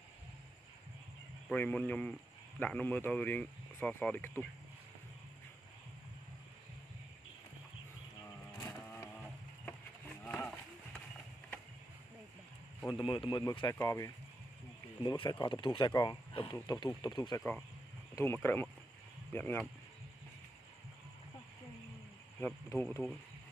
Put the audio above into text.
ព្រោះមុនខ្ញុំដាក់នោះមើលទៅរៀងសសដូចខ្ទុះ។ អូនទៅមើលខ្សែកវា ទៅមើលខ្សែក ទៅបធូខ្សែក ទៅបធូ ទៅបធូ ទៅបធូខ្សែក បធូមកក្រឹកមកវាងាប់បធូបធូ។